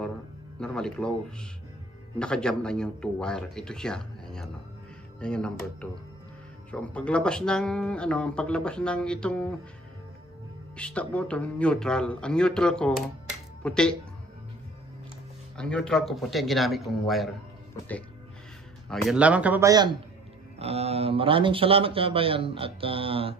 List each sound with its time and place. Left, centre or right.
0.6 s a man's voice: centre
10.8 s a man's voice: centre
13.3 s music: centre
15.5 s a man's voice: centre
18.9 s a man's voice: centre